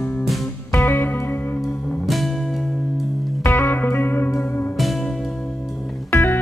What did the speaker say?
(no speech)